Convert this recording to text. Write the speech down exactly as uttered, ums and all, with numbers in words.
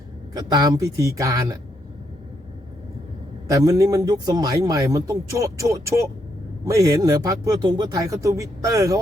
ก็ตามพิธีการอ่ะ แต่มันนี่มันยุคสมัยใหม่ มันต้องโชะโชะโชะ ไม่เห็นเหรอพรรคเพื่อทงเพื่อไทยเขาทวิตเตอร์เขา